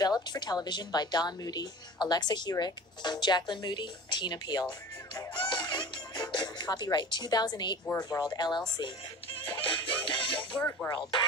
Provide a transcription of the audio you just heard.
Developed for television by Don Moody, Alexa Hurick, Jacqueline Moody, Tina Peel. Copyright 2008 Word World LLC. Word World.